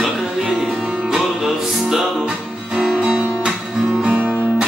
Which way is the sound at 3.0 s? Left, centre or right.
Centre.